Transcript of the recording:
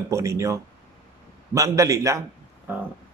Po ninyo. Maandali lang.